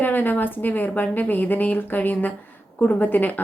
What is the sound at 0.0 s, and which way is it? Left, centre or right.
Speech, left.